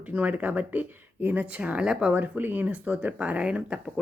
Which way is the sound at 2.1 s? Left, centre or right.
Right.